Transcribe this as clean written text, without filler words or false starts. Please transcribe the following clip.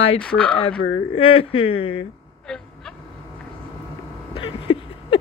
Hide forever.